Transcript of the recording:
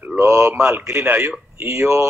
loo maalgelinayo iyo.